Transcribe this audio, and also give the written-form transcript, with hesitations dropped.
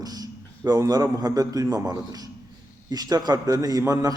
Ve onlara muhabbet duymamalıdır. İşte kalplerine iman.